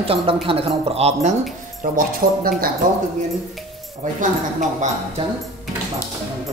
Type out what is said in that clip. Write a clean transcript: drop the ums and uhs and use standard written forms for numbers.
ចង់ដឹងថានៅក្នុងប្រអប់ហ្នឹងរបស់ឈុតហ្នឹងតែម្ដងគឺមានអ្វីខ្លះនៅខាងក្នុងបាទអញ្ចឹងបាទខ្ញុំ។